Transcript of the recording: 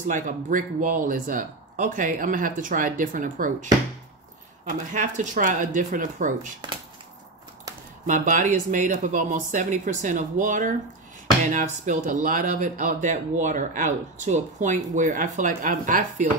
Like a brick wall is up. Okay, I'm gonna have to try a different approach. I'm gonna have to try a different approach. My body is made up of almost 70% of water, and I've spilled a lot of that water out to a point where I feel like I feel